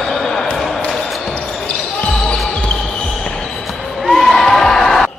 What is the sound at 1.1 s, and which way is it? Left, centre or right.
Basketball bounce, centre.